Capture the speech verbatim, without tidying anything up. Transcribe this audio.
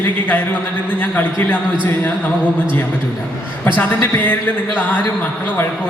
കയറി വന്നിട്ട് ഇന്ന് ഞാൻ കളിക്കില്ല എന്ന് വെച്ച് കഴിഞ്ഞാൽ നമുക്കൊന്നും ചെയ്യാൻ പറ്റില്ല. പക്ഷെ അതിന്റെ പേരിൽ നിങ്ങൾ ആരും മക്കളെ വഴക്ക്.